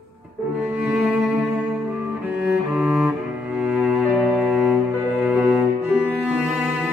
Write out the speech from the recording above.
(no speech)